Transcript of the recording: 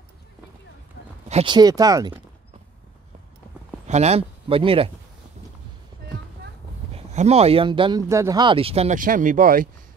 Hát sétálni? Ha nem? Vagy mire? Hát ma jön, de hál' Istennek semmi baj.